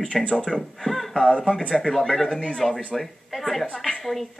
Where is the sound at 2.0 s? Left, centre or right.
Centre.